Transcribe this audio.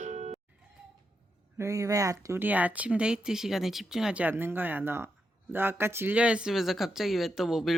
로이 왜 우리 아침 데이트 시간에 집중하지 않는 거야, 너? 너 아까 진료했으면서 갑자기 왜 또 모빌